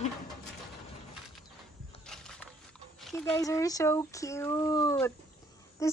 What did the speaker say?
You guys are so cute.